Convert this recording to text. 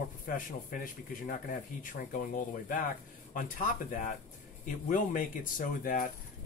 Professional finish because you're not going to have heat shrink going all the way back. On top of that, it will make it so that